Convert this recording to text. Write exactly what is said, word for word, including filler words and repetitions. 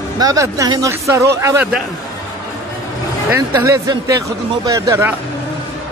ما بدنا نخسره أبدا. أنت لازم تاخذ المبادرة.